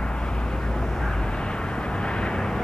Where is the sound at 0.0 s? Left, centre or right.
Left.